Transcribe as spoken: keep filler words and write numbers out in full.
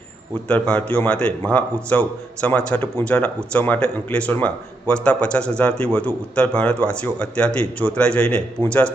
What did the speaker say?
ઉત્તર ભારતીયો માટે મહાઉત્સવ સમા છઠ પૂજાના ઉત્સવ માટે અંકલેશ્વરમાં વસતા પચાસ હજારથી વધુ ઉત્તર ભારતવાસીઓ અત્યારથી જ જોતરાઈ જઈને પૂજા.